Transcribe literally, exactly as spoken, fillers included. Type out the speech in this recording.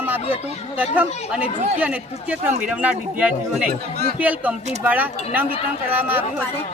આવ્યું હતું. પ્રથમ અને દ્વિતીય અને તૃતીય ક્રમ મેળવનાર વિદ્યાર્થીઓને યુપીએલ કંપની દ્વારા ઇનામ વિતરણ કરવામાં આવ્યું હતું.